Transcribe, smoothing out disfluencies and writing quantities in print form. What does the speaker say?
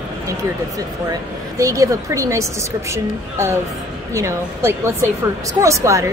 I think you're a good fit for it. They give a pretty nice description of, you know, like let's say for Squirrel Squatters.